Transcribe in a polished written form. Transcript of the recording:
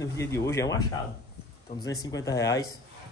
No dia de hoje é um achado. Então R$ 250.